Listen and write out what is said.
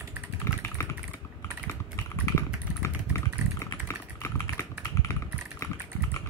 (no speech)